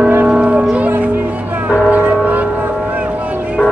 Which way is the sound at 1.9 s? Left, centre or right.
Right.